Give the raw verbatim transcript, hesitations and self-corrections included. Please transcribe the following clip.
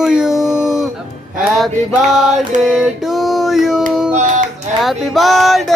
You, happy birthday to you, happy birthday.